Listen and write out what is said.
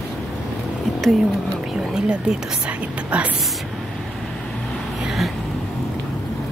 Ito yung view nila dito sa itaas. Yan.